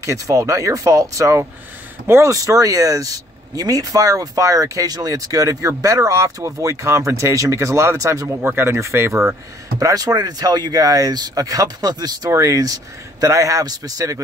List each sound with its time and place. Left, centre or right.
0.0 s speech: right
8.4 s speech: right
9.8 s speech: right
12.3 s speech: right